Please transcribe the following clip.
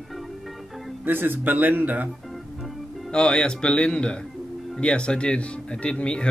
This is Belinda. Oh yes, Belinda. Yes, I did. I did meet her.